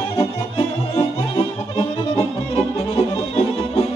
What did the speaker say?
(no speech)